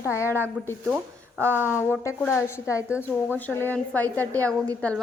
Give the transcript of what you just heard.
Tired ಆಗಿಬಿಟ್ಟಿತ್ತು. ಹೊಟ್ಟೆ ಕೂಡ ಹಸಿತಾಯಿತು. ಸೊ ಹೋಗೋಷ್ಟರಲ್ಲಿ ಒಂದು 5:30 ಆಗೋಗಿತ್ತಲ್ವ.